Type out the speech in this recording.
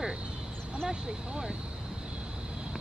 I'm actually sore.